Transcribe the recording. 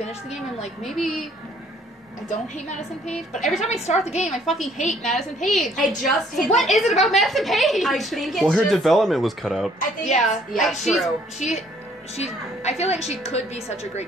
Finish the game, I'm like, maybe I don't hate Madison Paige, but every time I start the game, I fucking hate Madison Paige. I just hate. So what is it about Madison Paige? I think it's Well, her development was cut out. I think Yeah, it's, true. I feel like she could be such a great